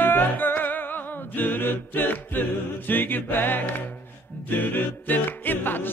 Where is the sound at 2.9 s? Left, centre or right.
Left.